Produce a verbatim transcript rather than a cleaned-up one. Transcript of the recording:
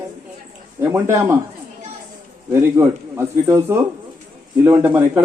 ఏముంటాయమ్మా? Very good, mosquitoes నిలువ ఉంటాయి. మరి ఎక్కడ?